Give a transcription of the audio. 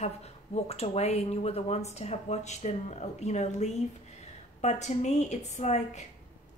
Have walked away and you were the ones to have watched them, you know, leave. But to me, it's like